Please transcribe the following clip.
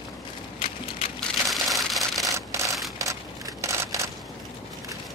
(no speech)